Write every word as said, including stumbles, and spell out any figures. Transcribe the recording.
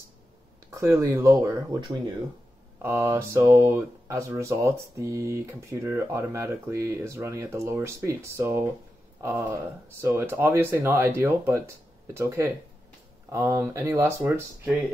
Clearly lower, which we knew. Uh, so as a result, the computer automatically is running at the lower speed. So, uh, so it's obviously not ideal, but it's okay. Um, any last words, J?